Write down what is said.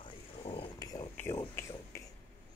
Okay okay okay okay.